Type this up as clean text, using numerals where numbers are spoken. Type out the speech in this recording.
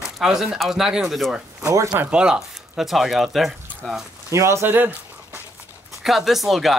I was knocking on the door. I worked my butt off. That's how I got up there. You know what else I did? Caught this little guy.